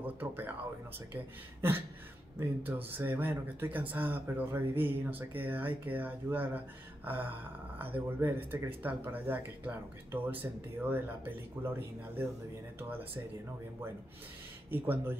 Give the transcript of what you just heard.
Estropeado y no sé qué. Entonces, bueno, que estoy cansada, pero reviví, no sé qué, hay que ayudar a devolver este cristal para allá, que es claro, que es todo el sentido de la película original de donde viene toda la serie, ¿no? Bien bueno. Y cuando